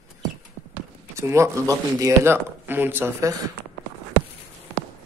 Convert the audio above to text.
ثم البطن ديالها منتفخ.